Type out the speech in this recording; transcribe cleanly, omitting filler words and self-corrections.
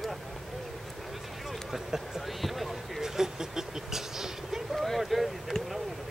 More jerseys, they're coming out with them.